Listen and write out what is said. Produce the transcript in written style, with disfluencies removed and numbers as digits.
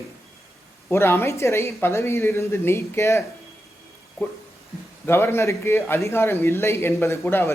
ஒரு அமைச்சரை பதவியிலிருந்து நீக்க கவர்னருக்கு அதிகாரம் இல்லை என்பது கூட அவர்.